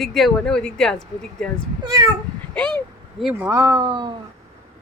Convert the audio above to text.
দিক দিয়ে বলে, ওদিক দিয়ে আসবো, ওদিক দিয়ে আসবো। এ মা।